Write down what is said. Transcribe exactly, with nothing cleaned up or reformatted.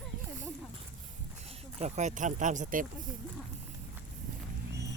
เราค่อยทำตามสเต็ป